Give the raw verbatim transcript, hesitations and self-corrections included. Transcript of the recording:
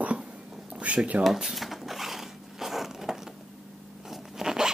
Kuşa kağıt.